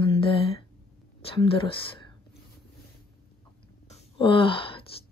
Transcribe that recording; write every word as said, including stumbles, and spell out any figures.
근데 잠들었어요. 와, 진짜.